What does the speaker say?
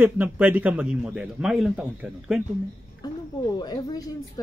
Na pwede kang maging modelo. Mga ilang taon ka nun? Kwento mo. Ano po, ever since.